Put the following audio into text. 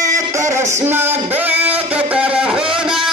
करिश्मा देख कर।